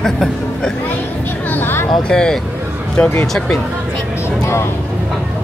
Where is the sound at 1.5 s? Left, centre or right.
Left.